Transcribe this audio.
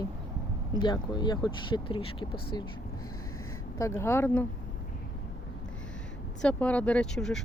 Дякую, я хоч ще трішки посиджу. Так гарно. Ця пара, до речі, вже.